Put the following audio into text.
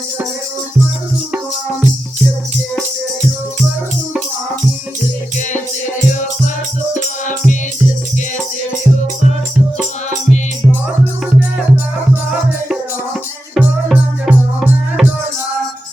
تیرے اپر توں سوامی، جس کے تیرے اپر توں سوامی۔ جس کے سر اپر توں سوامی، جس کے سر اپر توں سوامی۔ بہت دکھ کے سب پاوے جدوں میں ڈولاں، جدوں میں ڈولاں۔